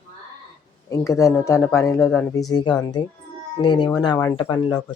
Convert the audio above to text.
ఇంకా తను తన పనిలో తను బిజీగా ఉంది. నేనేమో నా వంట పనిలోకి.